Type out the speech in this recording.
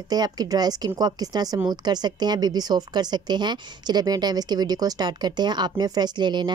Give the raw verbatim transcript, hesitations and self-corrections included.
हैं आपकी dry skin को आप किस तरह स्मूथ कर सकते हैं, बेबी सॉफ्ट कर सकते हैं। चलिए अपने टाइम इसके वीडियो को स्टार्ट करते हैं। आपने फ्रेश ले लेना।